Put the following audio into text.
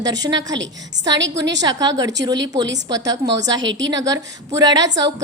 मार्गदर्शनाखाली स्थानिक गुन्हे शाखा गडचिरोली पोलीस पथक मौजा हेटीनगर पुराडा चौक.